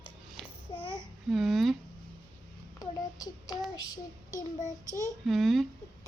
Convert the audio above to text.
परत तिथं अशी टिंबाची.